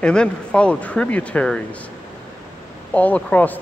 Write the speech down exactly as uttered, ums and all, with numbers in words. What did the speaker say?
And then follow tributaries all across.